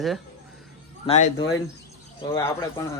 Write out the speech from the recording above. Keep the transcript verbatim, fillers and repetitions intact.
છે નાહી ધોઈને. તો હવે આપણે પણ.